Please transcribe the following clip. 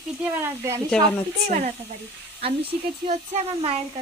পিঠে বানাতে আমি পিঠে সব পিঠেই বানাচ্ছে। বানাতে পারি। আমি শিখেছি হচ্ছে আমার মায়ের কাছ।